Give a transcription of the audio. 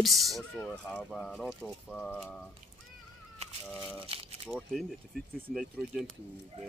Also have a lot of protein. It fixes nitrogen to the